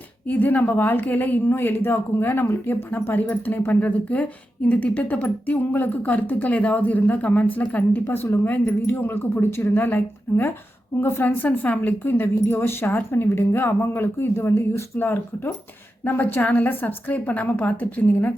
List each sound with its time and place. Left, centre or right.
0.3 s speech: left
8.9 s a woman's voice: left
14.9 s a woman's voice: left
16.4 s speech: left